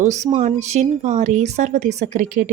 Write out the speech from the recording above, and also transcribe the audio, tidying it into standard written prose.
உஸ்மான் ஷின்வாரி சர்வதேச கிரிக்கெட்டில்.